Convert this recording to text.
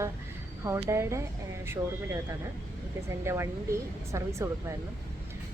ഹോണ്ടയുടെ ഷോറൂമിന്റെ അകത്താണ്. Because എന്റെ വണ്ടി സർവീസ് കൊടുക്കണമായിരുന്നു.